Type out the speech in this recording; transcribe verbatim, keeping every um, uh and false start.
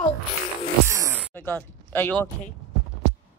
Oh my god, are you okay?